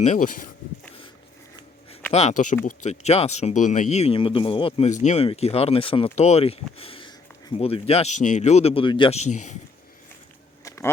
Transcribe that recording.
Змінилось. Та, то, що був той час, що ми були наївні, ми думали, от ми знімемо який гарний санаторій, будуть вдячні, і люди будуть вдячні.